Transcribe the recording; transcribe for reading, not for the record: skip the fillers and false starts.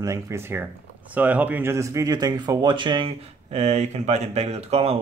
Length is here. So I hope you enjoyed this video. Thank you for watching. You can buy it at banggood.com. I